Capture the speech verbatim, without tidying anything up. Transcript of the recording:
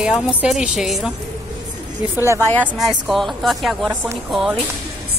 Eu almocei ligeiro e fui levar a Yasmin na escola. Tô aqui agora com a Nicole.